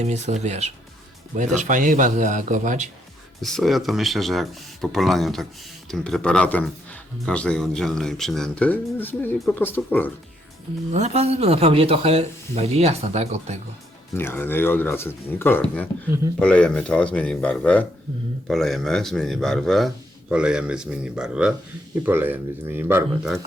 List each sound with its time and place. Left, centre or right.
0.0 s speech: right
3.4 s speech: centre
10.9 s speech: right
14.2 s speech: centre